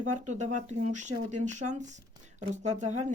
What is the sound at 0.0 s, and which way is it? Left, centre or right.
Speech, right.